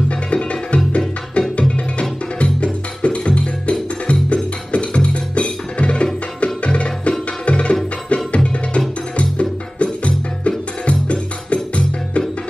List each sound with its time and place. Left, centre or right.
0.3 s music: left
6.4 s tabla: left
8.1 s music: left